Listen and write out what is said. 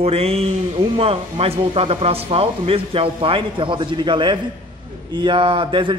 Porém, uma mais voltada para asfalto mesmo, que é a Alpine, que é a roda de liga leve, e a Desert.